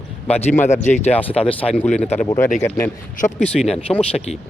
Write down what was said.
বা জিম্মাদার যেইটা আছে তাদের সাইনগুলো নেন, তাদের voter ID card নেন, সব কিছুই নেন, সমস্যা কী?